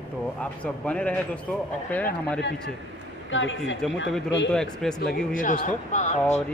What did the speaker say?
तो आप सब बने रहे दोस्तों। और पे हमारे पीछे जो कि जम्मू तवी दुरंतो एक्सप्रेस लगी हुई है दोस्तों, और।